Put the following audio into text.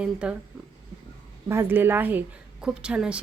भाजलेला आहे. खूप छान अशी.